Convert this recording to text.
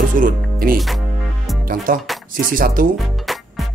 Harus urut. Ini contoh sisi 1.